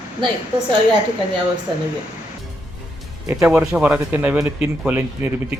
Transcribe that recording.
नाही, तसं या ठिकाणी अवस्था नाही आहे. येत्या वर्षभरात येथे नव्याने तीन खोल्यांची निर्मिती.